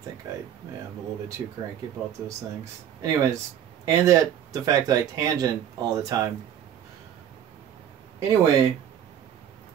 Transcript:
I think I am a little bit too cranky about those things. Anyways, and that the fact that I tangent all the time. Anyway,